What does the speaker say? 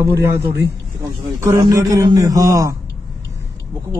बुरी हालत हो रही। करने करने, हाँ।